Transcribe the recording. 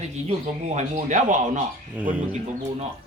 กินยุ่นปลาบูให้หมู่แล้วบ่เอาเนาะคนบ่กินปลาบูเนาะ